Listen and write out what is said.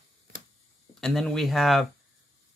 And then we have